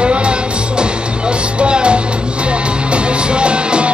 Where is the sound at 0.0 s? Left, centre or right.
Right.